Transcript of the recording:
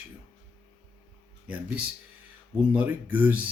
Yani biz bunları göz.